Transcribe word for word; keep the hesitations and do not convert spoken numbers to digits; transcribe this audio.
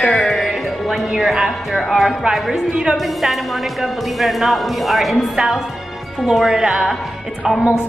Third, one year after our Thrivers meetup in Santa Monica, believe it or not, we are in South Florida. It's almost